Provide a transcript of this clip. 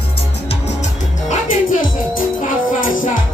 I get this. Mafasha.